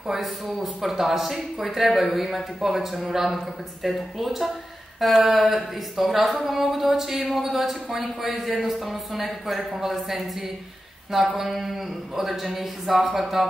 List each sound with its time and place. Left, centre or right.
0.1 s speech: centre
11.3 s speech: centre